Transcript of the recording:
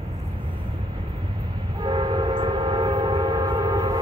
(no speech)